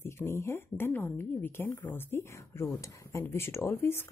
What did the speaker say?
देखनी है, then only we can cross the road and we should always.